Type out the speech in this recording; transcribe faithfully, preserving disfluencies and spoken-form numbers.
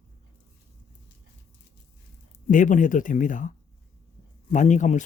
네 번 해도 됩니다. 많이 감을.